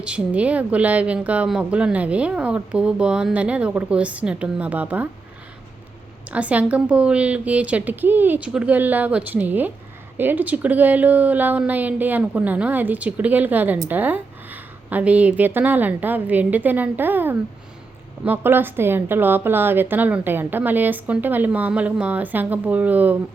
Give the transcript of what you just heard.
వచ్చింది. గులాబీ ఇంకా మొగ్గలు ఉన్నవి. ఒకటి పువ్వు బాగుందని అది ఒకటి కోస్తున్నట్టుంది మా పాప. ఆ శంఖం పువ్వులకి చెట్టుకి చిక్కుడుకాయలు లాగా వచ్చినాయి. ఏంటి చిక్కుడుకాయలు లా ఉన్నాయండి అనుకున్నాను. అది చిక్కుడుకాయలు కాదంట, అవి విత్తనాలంట. అవి ఎండితేనంట మొక్కలు వస్తాయంట, లోపల విత్తనాలు ఉంటాయంట. మళ్ళీ వేసుకుంటే మళ్ళీ మామూలుగా మా శంఖం పువ్వులు.